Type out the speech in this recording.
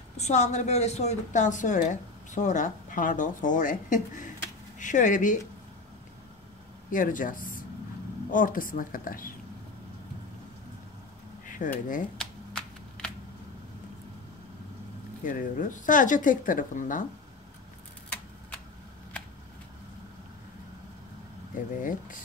Bu soğanları böyle soyduktan sonra şöyle bir yaracağız. Ortasına kadar. Şöyle yarıyoruz. Sadece tek tarafından. Evet.